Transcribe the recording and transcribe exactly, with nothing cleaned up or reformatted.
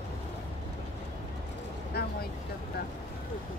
あ、もう行っちゃった。